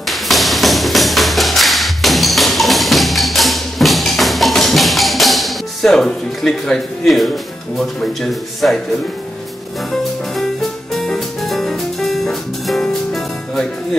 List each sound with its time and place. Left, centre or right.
0.1 s music: centre
7.8 s speech: centre
11.0 s music: centre